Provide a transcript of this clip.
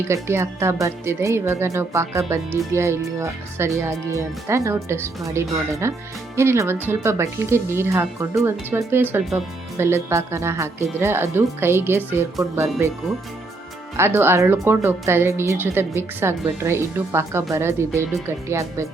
ಗಟ್ಟಿ ಆಗ್ತಾ ಬರ್ತಿದೆ. ಇವಾಗ ನಾವು ಪಾಕ ಬಂದಿದೆಯಾ ಇಲ್ವಾ ಸರಿಯಾಗಿ ಅಂತ ನಾವು ಟೆಸ್ಟ್ ಮಾಡಿ ನೋಡೋಣ. ಏನಿಲ್ಲ, ಒಂದು ಸ್ವಲ್ಪ ಬಟ್ಲಿಗೆ ನೀರು ಹಾಕ್ಕೊಂಡು ಒಂದು ಸ್ವಲ್ಪ ಸ್ವಲ್ಪ ಬೆಲ್ಲದ ಪಾಕನ ಹಾಕಿದರೆ ಅದು ಕೈಗೆ ಸೇರ್ಕೊಂಡು ಬರಬೇಕು. ಅದು ಅರಳ್ಕೊಂಡು ಹೋಗ್ತಾ ಇದ್ರೆ, ನೀರು ಜೊತೆ ಮಿಕ್ಸ್ ಆಗಿಬಿಟ್ರೆ ಇನ್ನೂ ಪಾಕ ಬರೋದಿದೆ, ಇನ್ನೂ ಗಟ್ಟಿ ಆಗಬೇಕು.